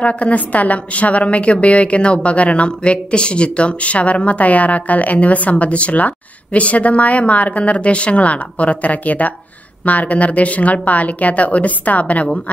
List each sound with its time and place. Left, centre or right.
0.0 s speech: left